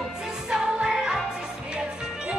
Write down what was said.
Saulē acis miedz.